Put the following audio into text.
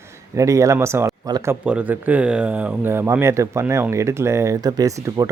என்னடி 7ஆம் மாதம் வளர்க்க போகிறதுக்கு உங்கள் மாமியார்ட்ட பண்ண அவங்க எடுக்கல, எடுத்து பேசிட்டு போட்டு.